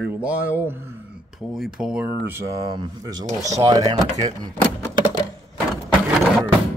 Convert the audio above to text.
Lisle pulley pullers. There's a little side hammer kit and